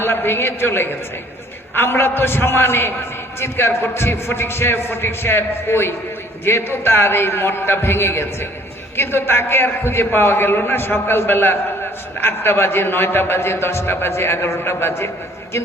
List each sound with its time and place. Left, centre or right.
0.0 s a man's voice: left